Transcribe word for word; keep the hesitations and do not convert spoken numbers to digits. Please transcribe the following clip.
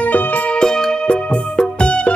(no speech)